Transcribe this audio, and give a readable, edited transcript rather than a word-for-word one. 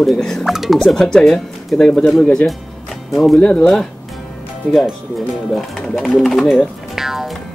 Deh guys, bisa baca ya. Kita baca dulu guys ya. Nah, mobilnya adalah ini guys. Aduh, ini ada embun-embunnya ya.